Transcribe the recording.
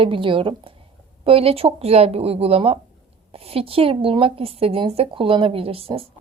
Böyle çok güzel bir uygulama. Fikir bulmak istediğinizde kullanabilirsiniz.